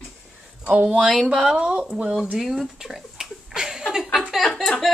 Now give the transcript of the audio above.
A wine bottle will do the trick.